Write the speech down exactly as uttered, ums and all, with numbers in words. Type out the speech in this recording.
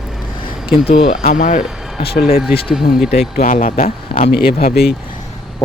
কিন্তু আমার আসলে দৃষ্টিভঙ্গিটা একটু আলাদা। আমি এভাবেই।